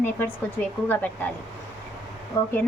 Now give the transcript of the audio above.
Efforts కొంచెం ఎక్కువగా పెట్టాలి, ఓకేనా?